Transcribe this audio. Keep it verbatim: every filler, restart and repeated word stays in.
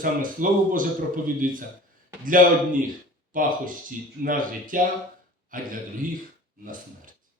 Саме Слово Боже проповідується для одних пахощі на життя, а для других на смерть.